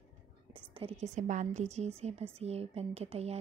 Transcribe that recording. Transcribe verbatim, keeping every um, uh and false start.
इस तरीके से बांध लीजिए इसे, बस ये बन के तैयार।